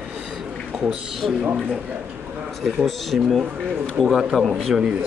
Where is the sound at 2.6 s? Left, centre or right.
Centre.